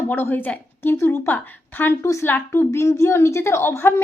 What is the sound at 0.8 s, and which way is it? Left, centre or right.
Speech, left.